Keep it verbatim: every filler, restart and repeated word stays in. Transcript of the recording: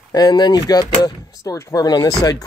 And then you've got the storage compartment on this side.